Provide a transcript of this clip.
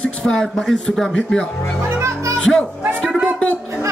65, my Instagram, hit me up. Yo, skip the boop boop.